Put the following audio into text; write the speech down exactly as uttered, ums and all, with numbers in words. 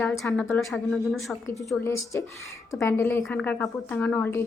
ছান্নাতলা সাজানোর জন্য সব কিছু চলে এসছে। তো প্যান্ডেলে এখানকার কাপড় টাঙানো অলরেডি।